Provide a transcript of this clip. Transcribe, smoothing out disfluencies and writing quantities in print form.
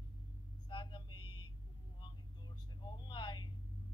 Sana may kumuhang endorser. Oo nga eh.